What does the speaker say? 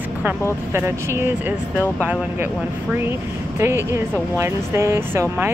Crumbled feta cheese is still buy one get one free. Today is a Wednesday, so my